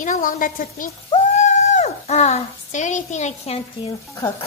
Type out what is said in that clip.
You know how long that took me? Woo! Is there anything I can't do? Cook.